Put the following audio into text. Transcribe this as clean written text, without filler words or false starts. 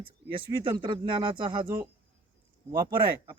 SV तंत्रज्ञानाचा हा जो वापर आहे.